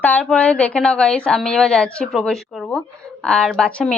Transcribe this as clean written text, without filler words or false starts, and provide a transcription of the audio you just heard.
তারপরে দেখে নাও গাইস, আমি এবার যাচ্ছি, প্রবেশ করব। আর বাচ্চা মেয়ে।